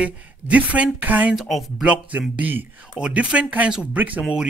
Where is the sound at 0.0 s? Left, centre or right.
Right.